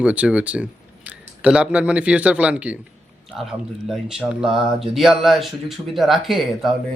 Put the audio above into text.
বুঝছি বুঝছি। তাহলে আপনার মানে ফিউচার প্ল্যান কি? আলহামদুলিল্লাহ, ইনশাআল্লাহ যদি আল্লাহ সুযোগ সুবিধা রাখে তাহলে।